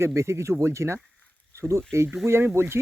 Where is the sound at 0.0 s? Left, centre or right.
Right.